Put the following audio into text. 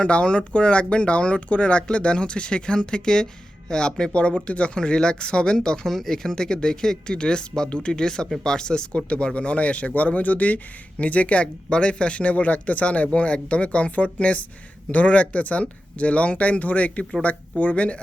Download করে রাখবেন। Download করে রাখলে দেন হচ্ছে সেখান থেকে আপনি পরবর্তী যখন রিল্যাক্স হবেন তখন এখান থেকে দেখে একটি ড্রেস বা দুটি ড্রেস আপনি পারচেস করতে পারবেন অনায়াসে। গরমে যদি নিজেকে একবারেই ফ্যাশনেবল রাখতে চান এবং একদমই কমফোর্টনেস ধরে রাখতে চান যে লং টাইম ধরে একটি প্রোডাক্ট পরবেন।